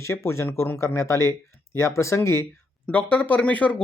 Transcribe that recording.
पूजन करून करण्यात आले. या प्रसंगी डॉक्टर परमेश्वर.